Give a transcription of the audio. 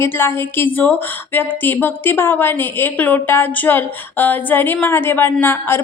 आहे की जो व्यक्ती भक्तिभावाने एक लोटा जल जरी महादेवांना.